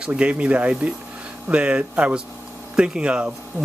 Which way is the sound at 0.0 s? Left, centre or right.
Centre.